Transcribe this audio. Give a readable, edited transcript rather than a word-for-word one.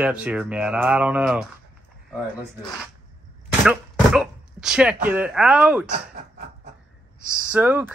Steps here, man. I don't know. All right, let's do it. Oh, check it out. So